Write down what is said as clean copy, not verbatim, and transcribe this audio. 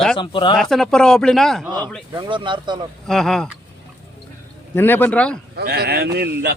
Dasanapura ಹೋಬ್ಳಿನಾ? Bengaluru north taluk. ಹಾಂ ಹಾಂ, ನಿನ್ನೆ ಬಂದ್ರಾ?